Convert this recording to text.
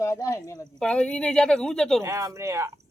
પણ હવે ઈ નહીં જાતા તો હું જતો રહું. અમને.